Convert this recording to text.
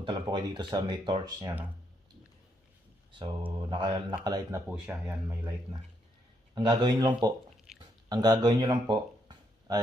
Punta lang po kayo dito sa may torch niya, no? So, naka-light na po siya. Yan, may light na. Ang gagawin nyo lang po,